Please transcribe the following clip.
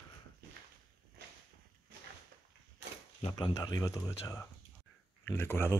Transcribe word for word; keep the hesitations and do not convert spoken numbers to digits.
La planta arriba todo echada. El decorado.